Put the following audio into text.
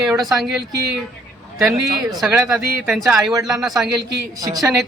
एवढं सांगेल की त्यांनी सगळ्यात आधी त्यांच्या आईवडिलांना सांगेल की शिक्षण हे.